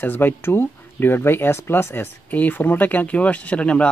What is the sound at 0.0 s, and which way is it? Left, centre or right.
Speech, left.